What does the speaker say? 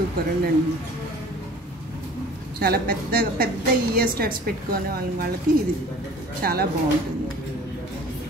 Super ఉందండి. చాలా పెద్ద పెద్ద ఇయర్ స్టడ్స్ పెట్టుకునే వాళ్ళకి ఇది చాలా బాగుంటుంది.